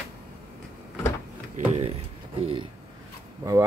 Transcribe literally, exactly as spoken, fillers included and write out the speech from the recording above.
Oke, nih. Bawah.